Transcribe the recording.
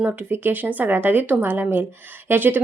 Notification सगळ्यात आधी तुम्हाला मिळेल. याची तुम्ही.